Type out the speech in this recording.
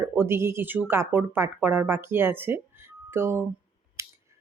ওদিকে কিছু কাপড় পাট করার বাকি আছে। তো।